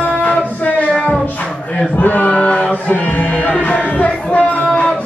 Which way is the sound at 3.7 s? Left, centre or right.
Left.